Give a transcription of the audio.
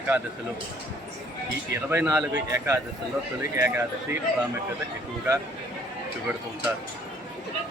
ఏకాదశులు. ఈ 24 ఏకాదశుల్లో తొలి ఏకాదశి ప్రాముఖ్యత ఎక్కువగా చూపెడుతుంటారు.